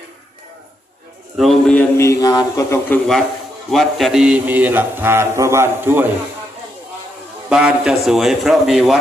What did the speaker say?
โรงเรียนมีงานก็ต้องพึ่งวัด วัดจะดีมีหลักฐานเพราะบ้านช่วย บ้านจะสวยเพราะมีวัด